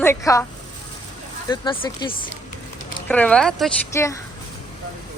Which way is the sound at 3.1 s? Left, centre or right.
Centre.